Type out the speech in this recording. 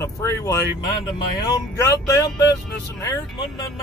The freeway, minding my own goddamn business, and here's one.